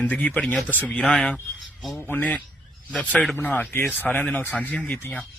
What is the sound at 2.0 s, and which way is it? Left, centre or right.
Speech, left.